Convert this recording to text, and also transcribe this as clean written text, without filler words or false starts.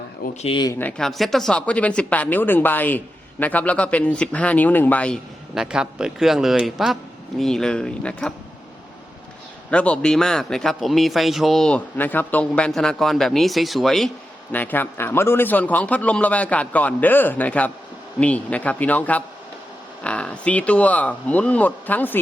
โอเคนะครับเซตทดสอบก็จะเป็น 18 นิ้ว 1 ใบนะครับแล้วก็เป็น 15 นิ้ว 1 ใบนะครับ เปิดเครื่องเลยปั๊บนี่เลยนะครับ ระบบดีมากนะครับ ผมมีไฟโชว์นะครับ ตรงแบรนด์ธนากรแบบนี้สวยๆนะครับมาดูในส่วนของพัดลมระบายอากาศก่อนเด้อนะครับ นี่นะครับพี่น้องครับ สี่ตัวหมุนหมดทั้ง